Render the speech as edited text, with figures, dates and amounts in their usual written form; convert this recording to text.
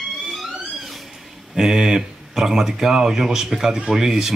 Πραγματικά ο Γιώργος είπε κάτι πολύ σημαντικό.